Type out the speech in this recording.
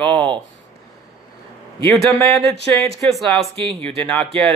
Goal. You demanded change, Keselowski. You did not get